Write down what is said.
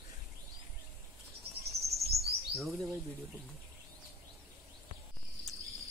रोक दे भाई वीडियो।